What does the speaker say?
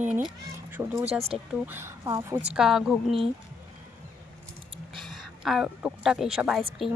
নিইনি, শুধু জাস্ট একটু ফুচকা, ঘুগনি আর টুকটাক এইসব আইসক্রিম।